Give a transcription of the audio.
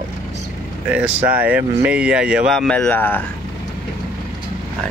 Esa es mía, llévamela.